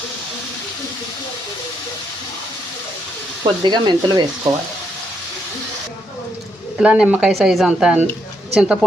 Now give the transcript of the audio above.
కొద్దిగా మెంతులు వేసుకోవాలి. ఇలా నిమ్మకాయ సైజు అంత చింతపండు.